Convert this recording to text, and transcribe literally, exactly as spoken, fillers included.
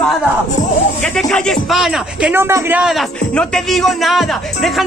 Que te calles, pana, que no me agradas, no te digo nada. Deja.